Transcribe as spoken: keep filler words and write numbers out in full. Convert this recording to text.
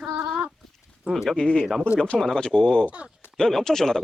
음, 여기 나무 그늘이 엄청 많아가지고 여름에 엄청 시원하다.